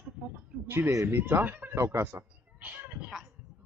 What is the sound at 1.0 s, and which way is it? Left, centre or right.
Speech, right.